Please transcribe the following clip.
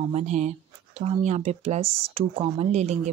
Common है, तो हम यहाँ पे +2 कॉमन ले लेंगे।